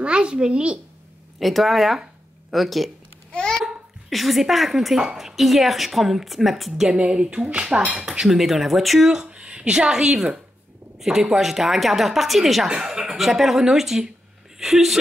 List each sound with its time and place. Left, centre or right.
0.0 s speech: right
1.4 s speech: centre
3.3 s babbling: left
4.1 s speech: centre
6.9 s speech: right
8.3 s speech: centre
9.1 s speech: right; by 12.6 s centre
12.6 s speech: centre